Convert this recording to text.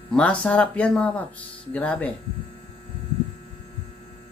Masarap yan mga paps. Grabe.